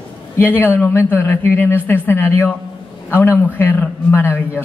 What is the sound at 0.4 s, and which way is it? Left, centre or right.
A man's voice, left.